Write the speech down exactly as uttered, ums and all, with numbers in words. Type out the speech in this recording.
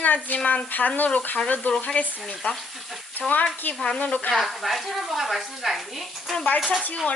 하지만 반으로 가르도록 하겠습니다. 정확히 반으로 가. 야, 그 말차로 먹어야 맛있는 거 아니니? 그럼 말차 지금.